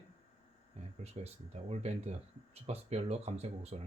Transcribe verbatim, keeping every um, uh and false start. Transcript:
예, 볼 수가 있습니다. All band 주파수별로 감쇄 곡선을.